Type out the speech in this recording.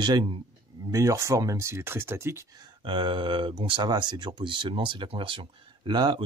Déjà une meilleure forme, même s'il est très statique. Bon, ça va, c'est du repositionnement, c'est de la conversion. Là, au